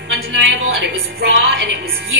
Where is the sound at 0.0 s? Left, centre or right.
Right.